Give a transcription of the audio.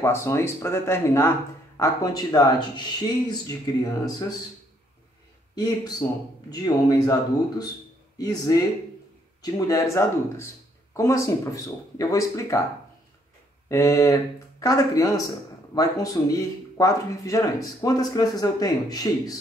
Equações para determinar a quantidade X de crianças, Y de homens adultos e Z de mulheres adultas. Como assim, professor? Eu vou explicar. Cada criança vai consumir 4 refrigerantes. Quantas crianças eu tenho? X.